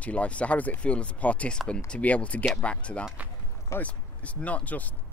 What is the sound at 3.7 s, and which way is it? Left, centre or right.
Speech, left.